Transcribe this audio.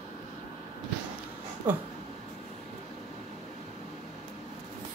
Oh.